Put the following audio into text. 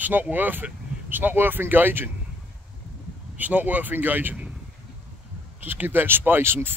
It's not worth it. It's not worth engaging. It's not worth engaging. Just give that space and